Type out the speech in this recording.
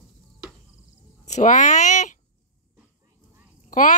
สวย คอ